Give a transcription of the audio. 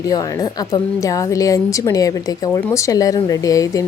Video ആണ്. അപ്പം രാവിലെ 5 മണിയായപ്പോഴത്തേക്ക് ഓൾമോസ്റ്റ് എല്ലാവരും റെഡിയായി.